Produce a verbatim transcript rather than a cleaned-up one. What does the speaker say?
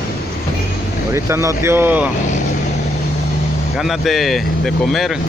Ahorita nos dio ganas de, de comer.